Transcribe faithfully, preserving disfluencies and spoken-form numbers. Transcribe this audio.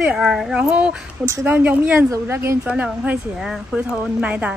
点儿，然后我知道你要面子，我再给你转两万块钱，回头你买单。